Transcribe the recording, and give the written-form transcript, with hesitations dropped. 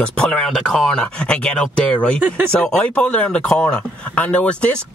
Goes, pull around the corner and get up there, right? So I pulled around the corner and there was this